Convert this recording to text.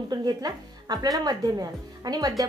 उलटून घेतला, आपल्याला मध्य मिळाला आणि मध्य.